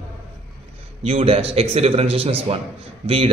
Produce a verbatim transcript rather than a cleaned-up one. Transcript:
U dash, x differentiation is one, v.